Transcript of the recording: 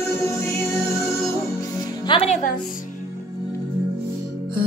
How many of us?